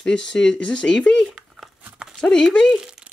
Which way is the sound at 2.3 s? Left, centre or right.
Centre.